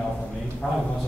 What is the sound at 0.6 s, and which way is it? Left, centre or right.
Speech, centre.